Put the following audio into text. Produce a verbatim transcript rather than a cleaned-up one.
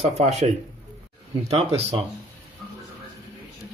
Faixa aí. Então, pessoal,